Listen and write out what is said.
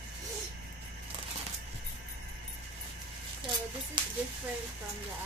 So this is different from the